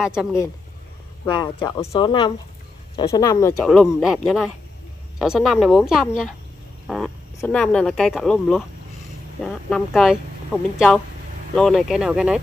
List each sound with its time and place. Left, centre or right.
0.0 s speech: centre
1.2 s speech: centre
7.3 s speech: centre